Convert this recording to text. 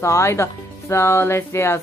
Side. So let's see.